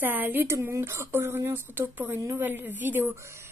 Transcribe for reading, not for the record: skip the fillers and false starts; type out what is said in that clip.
Salut tout le monde, aujourd'hui on se retrouve pour une nouvelle vidéo.